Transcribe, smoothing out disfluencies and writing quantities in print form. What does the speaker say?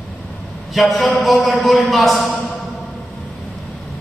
Για ποιον πόνο η πόλη πάσχει.